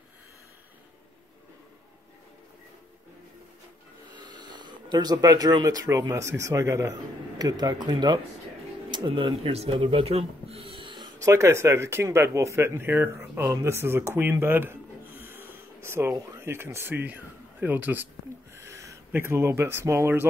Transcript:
There's a bedroom. It's real messy, so I gotta get that cleaned up. And then here's the other bedroom. So like I said, the king bed will fit in here. This is a queen bed, so you can see it'll just make it a little bit smaller. There's